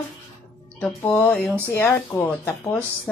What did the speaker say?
Ito po yung CR ko. Tapos.